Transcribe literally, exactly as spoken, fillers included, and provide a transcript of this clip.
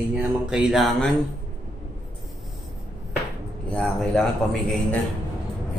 Hindi niya naman kailangan. Kaya kailangan pamigay na.